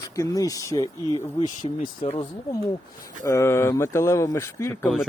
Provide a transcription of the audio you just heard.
Трошки нижче і вище місця розлому металевими шпільками.